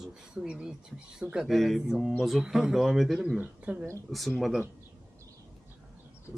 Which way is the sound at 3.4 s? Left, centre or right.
Right.